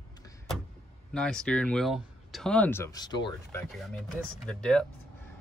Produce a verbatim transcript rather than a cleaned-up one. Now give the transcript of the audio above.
Nice steering wheel, tons of storage back here. I mean, this, the depth.